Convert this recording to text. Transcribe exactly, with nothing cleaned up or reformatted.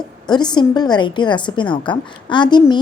ഒരു simple variety recipe നോക്കാം. ആദ്യം മീൻ.